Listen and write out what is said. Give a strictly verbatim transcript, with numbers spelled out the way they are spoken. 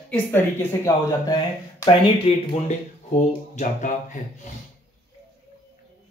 इस तरीके से क्या हो जाता है, पेनिट्रेट वुंड हो जाता है।